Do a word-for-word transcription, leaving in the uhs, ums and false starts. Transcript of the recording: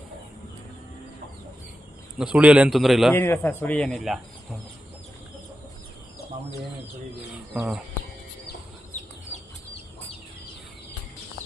ಸುಳಿಯಲ್ಲಿ ಏನು ತೊಂದರೆ ಇಲ್ಲ? ಏನಿಲ್ಲ ಸರ್, ಸುಳಿ ಏನಿಲ್ಲ. ಮಾಮೂಲಿ ಏನು ಸುಳಿ. ಹಾಂ.